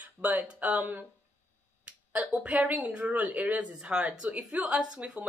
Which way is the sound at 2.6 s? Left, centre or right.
Right.